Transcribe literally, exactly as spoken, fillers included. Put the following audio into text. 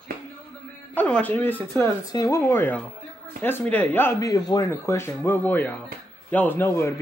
I've been watching N B A since two thousand ten. Where were y'all? Answer me that. Y'all be avoiding the question. Where were y'all? Y'all was nowhere to be.